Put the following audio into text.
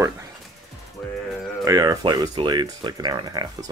Oh yeah, our flight was delayed like an hour and a half as